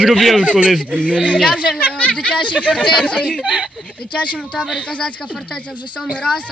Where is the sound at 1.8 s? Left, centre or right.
Left.